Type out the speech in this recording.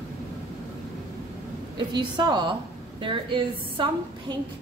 If you saw, there is some pink